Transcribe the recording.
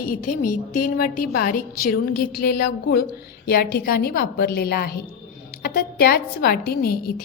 इथे मी 3 वाटी बारीक चिरून घेतलेला गूळ या ठिकाणी वापरलेला आहे. आता त्याच वाटीने इथे